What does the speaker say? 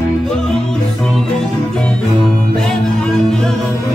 Oh, sing again, baby, I love.